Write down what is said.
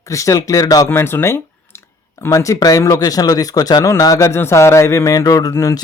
Crystal clear documents ఉన్నాయి. మంచి prime లొకేషన్లో తీసుకొచ్చాను. Nagarjuna Sagar highway main road నుంచి.